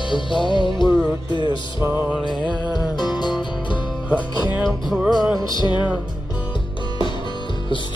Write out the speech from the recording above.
It won't work this morning. I can't punch in.